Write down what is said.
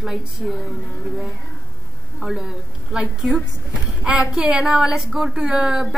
Lights here and everywhere, all the light cubes. Okay, and now let's go to the